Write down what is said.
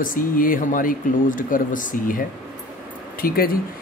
सी, ये हमारी closed curve C है, ठीक है जी।